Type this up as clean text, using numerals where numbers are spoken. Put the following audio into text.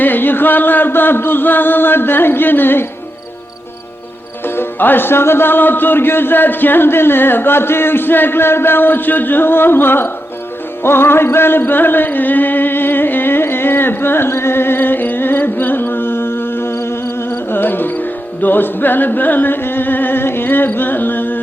Yıkarlar da tuzağına dengini. Aşağıdan otur gözet kendini, katı yükseklerde uçucu olma. Oy beli beli beli beli, ay dost beli beli beli.